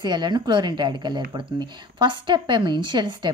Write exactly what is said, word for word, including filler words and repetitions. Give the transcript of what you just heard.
అని chlorine radical ఏర్పడుతుంది. First step ఏమో ఇనిషియల్ స్టెప్.